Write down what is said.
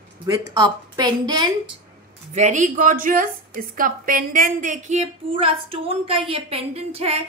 With a pendant, very gorgeous. इसका pendant देखिए, पूरा स्टोन का ये पेंडेंट है।